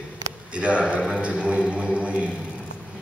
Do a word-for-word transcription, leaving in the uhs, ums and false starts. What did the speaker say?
Era realmente muy, muy, muy.